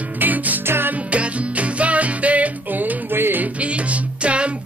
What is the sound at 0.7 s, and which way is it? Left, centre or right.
Music, right.